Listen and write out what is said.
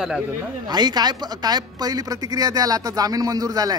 आई, काय काय पहिली प्रतिक्रिया द्याल? आता जामीन मंजूर झालाय.